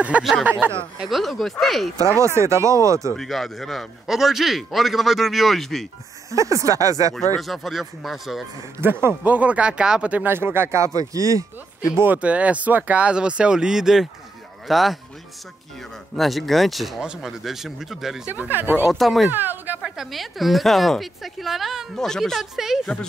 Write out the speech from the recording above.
O bicho é foda. Mas, ó, eu gostei. Pra você, tá bom, Boto? Obrigado, Renan. Ô, gordinho, olha que não vai dormir hoje, fi. Tá, Zé, Hoje parece que eu faria fumaça lá. Não, vamos colocar a capa, terminar de colocar a capa aqui. Gostei. E, Boto, é sua casa, você é o líder, tá? Olha o tamanho disso aqui, Renan. Não, gigante. Nossa, mano, deve ser muito dela esse dormir. Tem um cara, Olha o tamanho. Alugar apartamento? Eu tinha feito isso aqui lá no quintal de vocês. Já pensou?